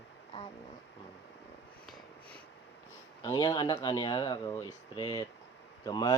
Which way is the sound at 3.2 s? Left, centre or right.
Centre.